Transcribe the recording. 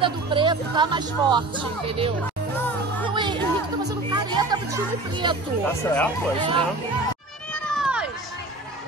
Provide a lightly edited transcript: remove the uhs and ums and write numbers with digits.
Do preto tá mais forte, entendeu? O Henrique tá fazendo careta pro time preto. Tá certo, é isso mesmo. Meninas!